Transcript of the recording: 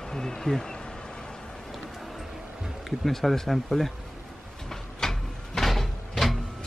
देखिए कितने सारे सैंपल हैं।